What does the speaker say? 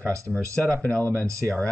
Customers, set up an LMNCRM.